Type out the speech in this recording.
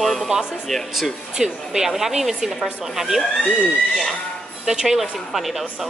Horrible Bosses? Yeah, 2. 2. But yeah, we haven't even seen the first one, have you? Mm. Yeah. The trailer seemed funny though, so.